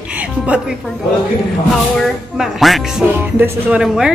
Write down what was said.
But we forgot our mask. So this is what I'm wearing.